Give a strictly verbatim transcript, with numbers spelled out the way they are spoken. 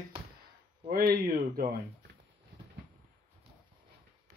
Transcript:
Where are you going?